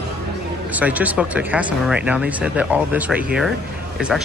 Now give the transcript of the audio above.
So I just spoke to a cast member right now, and they said that all this right here is actually